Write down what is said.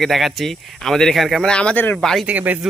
দেখাচ্ছি আমাদের এখানকার, মানে আমাদের বাড়ি থেকে বেশ দূর।